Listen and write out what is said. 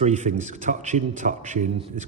Three things: touching, touching. It's